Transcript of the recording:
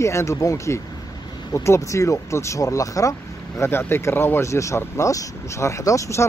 عند ال banquier وطلبتي له 3 شهور الأخرى، غادي يعطيك الرواج ديال شهر 12 وشهر 11 وشهر.